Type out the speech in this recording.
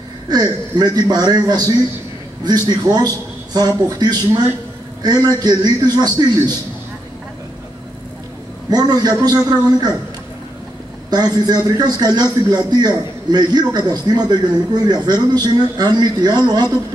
Με την παρέμβαση, δυστυχώς, θα αποκτήσουμε ένα κελί της Βαστίλης. Μόνο 200 τετραγωνικά. Τα αμφιθεατρικά σκαλιά στην πλατεία με γύρω καταστήματα υγειονομικού ενδιαφέροντος είναι, αν μη τι άλλο, άτοπο.